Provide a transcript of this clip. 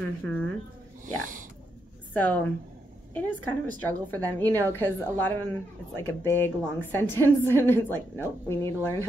Yeah. So it is kind of a struggle for them, you know, because a lot of them, it's like a big, long sentence, and it's like, nope, we need to learn.